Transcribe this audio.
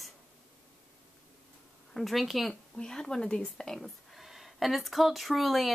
I'm drinking, we had one of these things, and it's called Truly,